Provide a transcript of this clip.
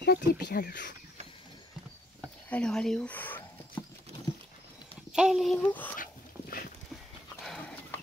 Là, t'es bien, Loulou. Alors, elle est où? Elle est où?